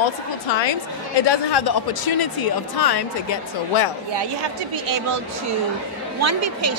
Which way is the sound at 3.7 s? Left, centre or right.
Left.